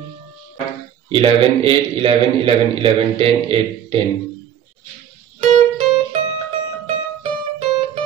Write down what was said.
11 8 11 11 11 10 8 10.